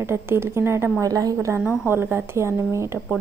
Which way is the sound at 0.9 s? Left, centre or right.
Right.